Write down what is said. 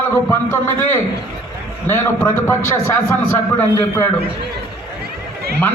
19 నేను ప్రతిపక్ష శాసనసభ్యుడు అని చెప్పాడు.